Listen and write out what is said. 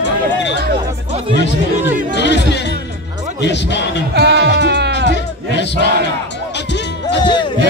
Yes, bana. Yes, bana. Yes, bana. Ati.